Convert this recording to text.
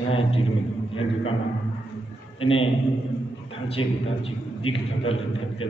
ན་ཡང་འགྲིག་གི་མི་འདུག་དེ་ཡིན་དུས་གང་ལ་དེ་ནས་ཐམས་ཅད་ཀྱིས་ད་ཅིག་འདི་གི་དོན་དག་ལ་ཕེབས་ཏེ།